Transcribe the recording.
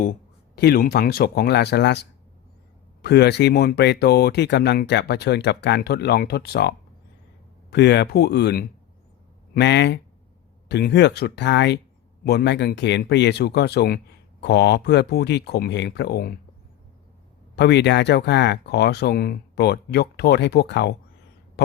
ที่หลุมฝังศพของลาซารัส เผื่อซีโมนเปโตรที่กำลังจะเผชิญกับการทดลองทดสอบ เผื่อผู้อื่น แม้ ถึงเฮือกสุดท้ายบนไม้กางเขนพระเยซูก็ทรงขอเพื่อผู้ที่ข่มเหงพระองค์ พระบิดาเจ้าข้าขอทรงโปรดยกโทษให้พวกเขา